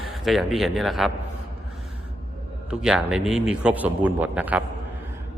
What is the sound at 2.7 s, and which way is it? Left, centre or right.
Speech, centre.